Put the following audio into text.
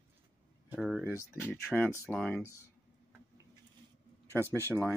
Here is the transmission lines.